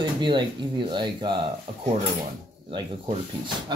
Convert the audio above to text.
It'd be like a quarter one, like a quarter piece.